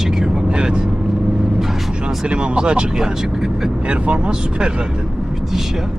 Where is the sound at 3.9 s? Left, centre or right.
Right.